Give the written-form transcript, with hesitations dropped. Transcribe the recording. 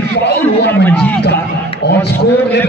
Foul हुआ मंजीत का और स्कोर।